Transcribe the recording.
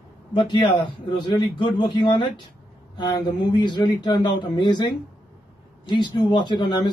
But yeah, it was really good working on it, and the movie has really turned out amazing. Please do watch it on Amazon.